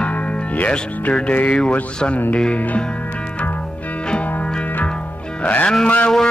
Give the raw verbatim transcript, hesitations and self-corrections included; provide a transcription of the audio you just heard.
Yesterday was Sunday, and my world.